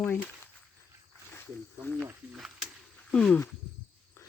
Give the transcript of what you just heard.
วย เป็นสองงวดนี่นะ อืม